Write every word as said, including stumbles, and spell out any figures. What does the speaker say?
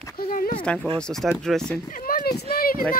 It's time for us to start dressing. Mom, it's not even Like.